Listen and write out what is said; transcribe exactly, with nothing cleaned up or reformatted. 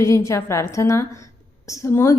गुरुजींच्या प्रार्थना, समूह.